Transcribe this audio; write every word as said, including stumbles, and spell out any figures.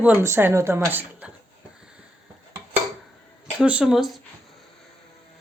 Olmuş aynı o da maşallah. Turşumuz.